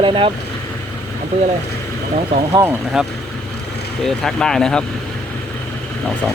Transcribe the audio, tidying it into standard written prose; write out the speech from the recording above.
อะไรนะครับ อำเภออะไรหนองสองห้องนะครับ เจอทักได้นะครับ หนองสอง